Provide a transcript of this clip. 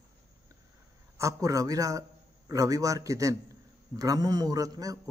आपको रविवार के दिन ब्रह्म मुहूर्त में।